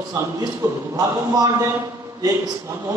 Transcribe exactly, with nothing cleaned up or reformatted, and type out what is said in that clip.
समद्विज को दो भागों में बांट दें, एक सम।